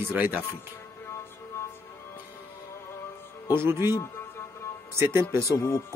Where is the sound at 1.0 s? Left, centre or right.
Left.